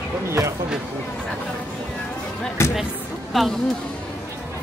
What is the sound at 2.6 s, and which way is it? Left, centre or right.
Speech, left.